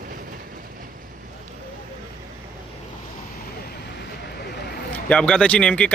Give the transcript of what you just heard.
या अपघाताची नेमकी